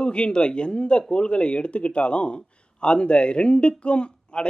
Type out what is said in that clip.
உலவுகின்ற எந்த கோள்களை எடுத்துக்கிட்டாலும் அந்த ரெண்டுக்கும்.